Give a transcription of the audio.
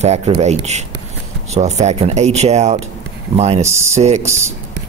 Factor of h. So I factor an h out, minus 6.